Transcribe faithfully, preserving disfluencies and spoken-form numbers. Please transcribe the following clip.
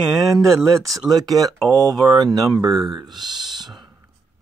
And let's look at all of our numbers.